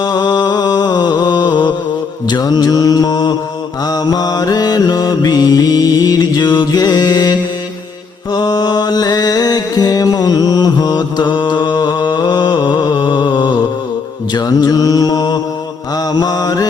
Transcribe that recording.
জন্ম আমার নবীর যুগে হলে কেমন হতো? জন্ম আমার।